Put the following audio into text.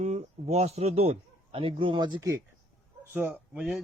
भुवास्त्र 2 आणि ग्रोमॅजिक 1 म्हणजे.